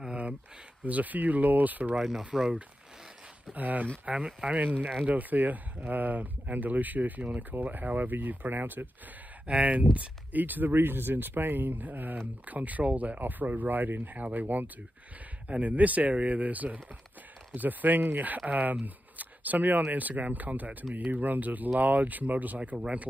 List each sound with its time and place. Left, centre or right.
0.0 s a sound: right
0.8 s speech: right
2.0 s speech: centre
3.5 s speech: right
4.0 s speech: right
5.0 s speech: right
9.5 s speech: right
19.1 s a sound: right
19.9 s speech: right
22.6 s speech: right